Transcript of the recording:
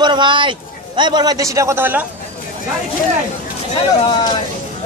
বড় ভাই, এই বড় ভাই, দেশিটা কত হলো?